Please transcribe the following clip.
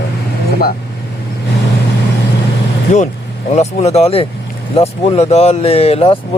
Isa pa. Yun, ang last ball na dali. Last ball na dali. Last ball.